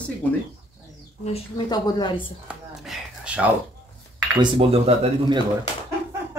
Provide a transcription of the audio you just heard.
Segundo, hein? Deixa eu experimentar o bolo de Larissa. Tchau. Com esse bolo deu vontade até de dormir agora.